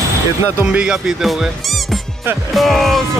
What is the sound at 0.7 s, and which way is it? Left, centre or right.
Speech, centre.